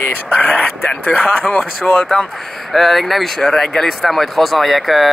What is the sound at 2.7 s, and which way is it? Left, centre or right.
Speech, centre.